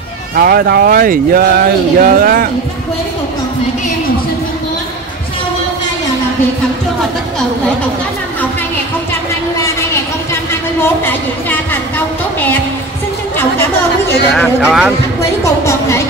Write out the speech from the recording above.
Thôi thôi, dơ dơ á. Khách quý cùng toàn thể các em học sinh thân mến, sau hơn 2 giờ làm việc khẩn trương và tích cực, lễ tổng kết năm học 2023-2024 đã diễn ra thành công tốt đẹp. Xin trân trọng cảm ơn quý vị đại biểu, các vị khách quý cùng toàn thể.